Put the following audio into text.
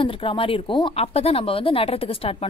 வந்திருக்கிற மாதிரி இருக்கும். அப்பதான் நம்ம வந்து நடுறதுக்கு ஸ்டார்ட் பண்ணணும்.